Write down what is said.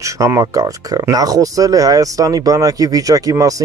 համակարգը։ Նա խոսել է Հայաստանի բանակի վիճակի մասին։